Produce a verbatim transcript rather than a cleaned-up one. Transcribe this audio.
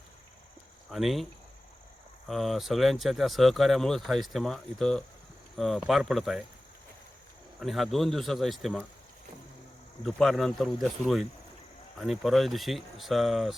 आणि अ, सगळ्यांच्या त्या सहकार्यामुळेच हा इज्तेमा इथं अ, पार पडत आहे. आणि हा दोन दिवसाचा इज्तेमा दुपारनंतर उद्या सुरू होईल आणि परवा दिवशी स.